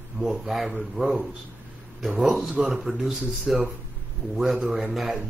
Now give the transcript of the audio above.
more vibrant rose. The rose is going to produce itself whether or not